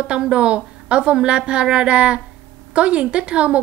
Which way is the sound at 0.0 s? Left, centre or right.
Right.